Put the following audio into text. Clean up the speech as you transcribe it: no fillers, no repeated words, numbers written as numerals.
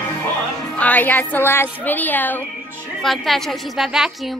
All right, guys, the last video. Fun fact, Chuck E. Cheese by vacuum.